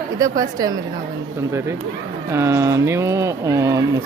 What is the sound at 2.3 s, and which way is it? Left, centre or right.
Speech, centre.